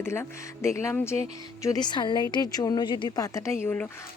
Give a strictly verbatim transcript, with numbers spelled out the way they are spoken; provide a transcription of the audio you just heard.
দিলাম। দেখলাম যে যদি সানলাইটের জন্য যদি পাতাটা ইয়েলো।